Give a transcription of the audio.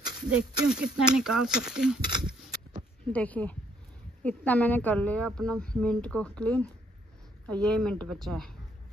देखती हूँ कितना निकाल सकती हूँ। देखिए इतना मैंने कर लिया अपना मिंट को क्लीन, और यही मिंट बचा है।